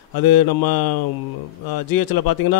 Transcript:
அது நம்ம ஜிஹெச்சில் பார்த்தீங்கன்னா.